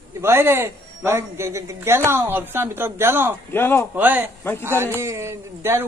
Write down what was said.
वय रे, मागीर गेलो हांव ऑफिसान भितर गेलो. गेलो? हय. मागीर कितें जालें? आनी देर.